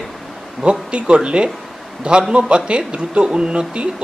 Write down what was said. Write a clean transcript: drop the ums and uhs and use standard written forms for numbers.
ভক্তি করলে ধর্মপথে দ্রুত উন্নতি।